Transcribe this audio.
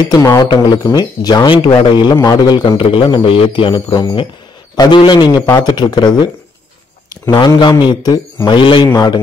அனைத்து மாவட்டங்களுக்குமே ஜாயிண்ட் வாடகையில் மாடுகள் கன்றுகளை நம்ம ஏற்றி அனுப்புகிறோமுங்க. பதிவில் நீங்கள் பார்த்துட்டு இருக்கிறது நான்காம் ஈத்து மயிலை மாடுங்க.